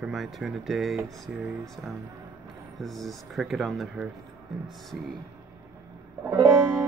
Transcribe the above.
For my Turn a Day series. This is Cricket on the Hearth in C.